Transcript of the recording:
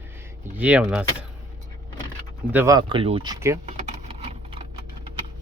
Є в нас два ключики.